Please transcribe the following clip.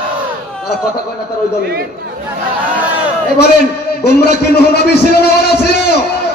তারা কথা কয় না, তারা ওই দলের লোক। এই বলেন, গোমরা কি নূহ নবী ছিল না ওরা ছিল?